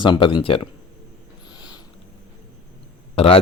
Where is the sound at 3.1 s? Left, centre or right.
Left.